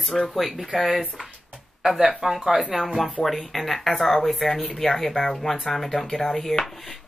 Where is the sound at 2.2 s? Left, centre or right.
Centre.